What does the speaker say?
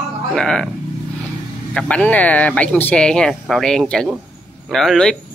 Đó. Cặp bánh 700C ha, màu đen chuẩn. Nó lưới.